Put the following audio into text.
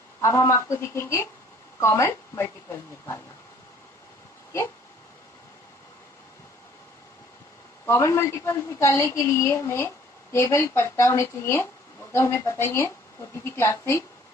अब हम आपको सीखेंगे कॉमन मल्टीपल निकालना। ठीक है, कॉमन मल्टीपल्स निकालने के लिए हमें टेबल पता होने चाहिए, वो तो हमें पता ही है छोटी सी क्लास से ही।